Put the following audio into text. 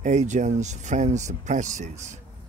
Agence France Presse.